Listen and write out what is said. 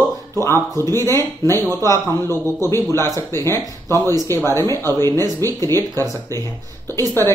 तो आप खुद भी दें, नहीं हो तो आप हम लोगों को भी बुला सकते हैं, तो हम इसके बारे में अवेयरनेस भी क्रिएट कर सकते हैं। तो इस तरह।